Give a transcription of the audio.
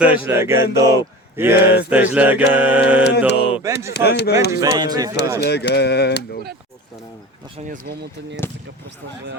Jesteś legendą, jesteś legendą. Benji, chodź, Benji, chodź. Legendą. Noszenie złomu to nie jest taka prosta rzecz.